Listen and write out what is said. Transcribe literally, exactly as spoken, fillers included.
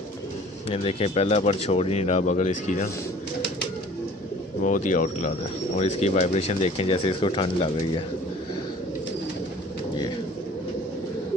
ये देखें, पहला पर छोड़ ही नहीं रहा बगल इसकी ना, बहुत ही आउट क्लास है। और इसकी वाइब्रेशन देखें, जैसे इसको ठंड लग रही है ये।